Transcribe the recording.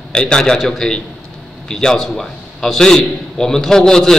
哎，大家就可以比较出来。好，所以我们透过这。